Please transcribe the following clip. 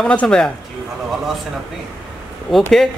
কেমন আছেন ভাইয়া? জি ভালো, ভালো আছেন আপনি? ওকে।